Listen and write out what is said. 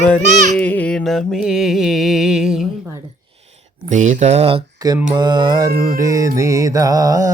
വരേണമേ. നേതാക്കന്മാരുടെ നേതാ.